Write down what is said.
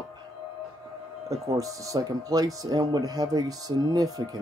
Of course, the second place, and would have a significant